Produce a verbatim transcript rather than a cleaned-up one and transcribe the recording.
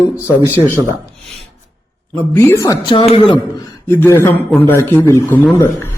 സവിശേഷത. ബീഫ് അച്ചാറുകളും ഇദ്ദേഹം ഉണ്ടാക്കി വിൽക്കുന്നുണ്ട്.